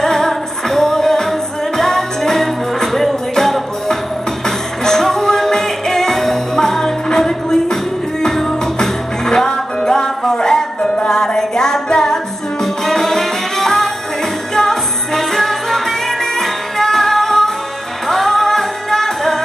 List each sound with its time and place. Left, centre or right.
0.0 s music: centre
9.5 s music: left